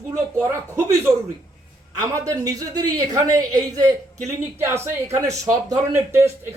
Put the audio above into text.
গুলো করা খুবই জরুরি। আমাদের নিজেদেরই এখানে এই যে ক্লিনিকটা আছে, এখানে সব ধরনের টেস্ট।